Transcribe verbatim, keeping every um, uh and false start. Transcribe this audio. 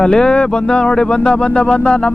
ಅಲ್ಲೇ ಬಂದ ನೋಡಿ, ಬಂದ ಬಂದ ಬಂದ. ನಮ್ಮ.